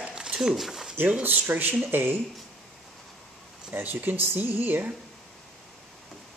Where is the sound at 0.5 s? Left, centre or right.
Centre.